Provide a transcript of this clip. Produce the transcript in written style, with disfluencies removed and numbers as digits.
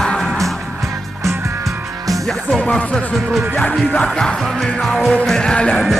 Я сумасшедший труд, я не доказанный наукой элемент.